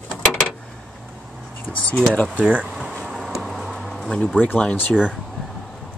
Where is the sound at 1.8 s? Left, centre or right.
Left.